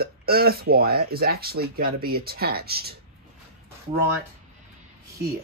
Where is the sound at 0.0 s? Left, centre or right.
Right.